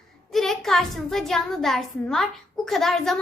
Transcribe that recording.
Direkt karşınıza canlı dersin var. Bu kadar zaman.